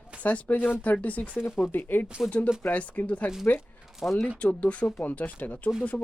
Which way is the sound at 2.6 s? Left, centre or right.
Left.